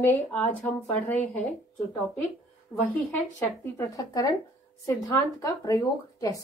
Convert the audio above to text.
में आज हम पढ़ रहे हैं जो टॉपिक वही है शक्ति पृथक्करण सिद्धांत का प्रयोग कैसे।